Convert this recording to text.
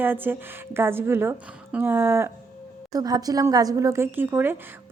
আছে গাছগুলো। তো ভাবছিলাম গাছগুলোকে কি করে।